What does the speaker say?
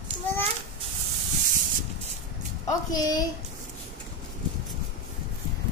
Okay.